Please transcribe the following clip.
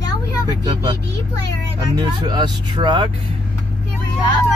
Now we have a DVD player in a new to us truck.